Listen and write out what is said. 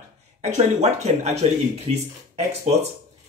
Actually, what can actually increase exports?